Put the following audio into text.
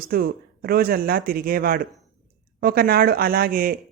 రోజల్లా తిరిగేవాడు. ఒకనాడు అలాగే.